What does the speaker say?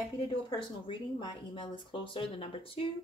Happy to do a personal reading. My email is closer, the number 2,